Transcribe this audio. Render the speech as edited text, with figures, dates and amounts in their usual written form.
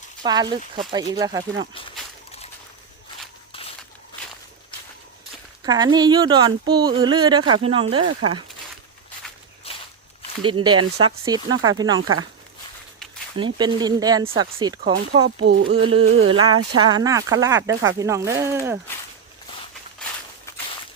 ปลาลึกเข้าไปอีกแล้วค่ะ พี่น้อง ค่ะนี่อยู่ดอนปูอือลือเด้อค่ะ พี่น้องเด้อค่ะ ดินแดนศักดิ์สิทธิ์เนาะค่ะ พี่น้องค่ะ อันนี้เป็นดินแดนศักดิ์สิทธิ์ของพ่อปู่อือลือ ราชานาคราชเด้อค่ะ พี่น้องเด้อ